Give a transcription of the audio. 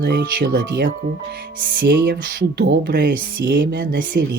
человеку, сеявшу доброе семя на селение.